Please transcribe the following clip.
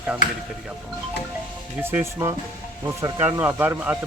કામગીરી કરી આપવામાં. વિશેષમાં હું સરકારનો આભાર આ.